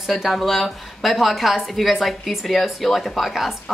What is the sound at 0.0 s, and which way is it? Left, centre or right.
A woman's voice, centre.